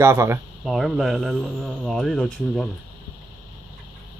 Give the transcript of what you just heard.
加法咧？嗱咁嚟嚟嗱呢度穿咗嚟。